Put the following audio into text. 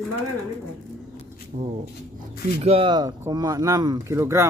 Oh, 3,6 kg.